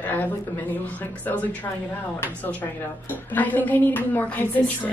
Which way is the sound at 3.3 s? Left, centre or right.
Left.